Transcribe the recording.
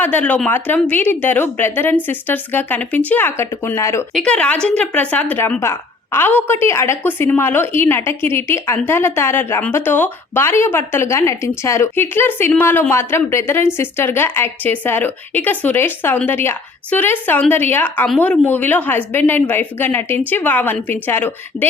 లో మాత్రం వీరిద్దరూ brother and sisters గా కనిపించి ఆకట్టుకున్నారు. ఇక రాజేంద్ర ప్రసాద్ రంభ. ఆ ఒక్కటి అడక్కు సినిమాలో ఈ నట కిరీటి అందాల తార రంభతో భార్యాభర్తలుగా నటించారు. హిట్లర్ సినిమాలో మాత్రం brother and sister గా యాక్ట్ చేశారు. ఇక సురేష్ సౌందర్య అమ్మోరు మూవీలో husband and wife గా నటించి వావ్ అనిపించారు.